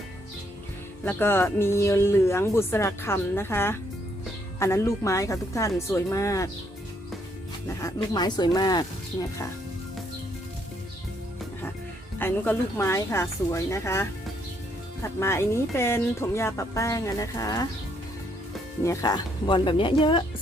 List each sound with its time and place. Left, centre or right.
1.0 s speech: centre
7.7 s speech: centre
12.2 s speech: centre
18.8 s speech: centre